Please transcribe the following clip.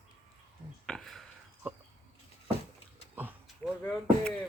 করবে।